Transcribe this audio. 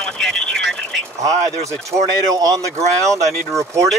What's the address to your emergency? Hi, there's a tornado on the ground. I need to report it.